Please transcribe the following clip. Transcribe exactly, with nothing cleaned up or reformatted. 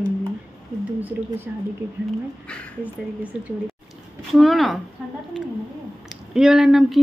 कि दूसरों की शादी के घर में इस तरीके से चोरी। सुनो ना, ठंडा तो नहीं है ना ये? ये वाला नमकीन।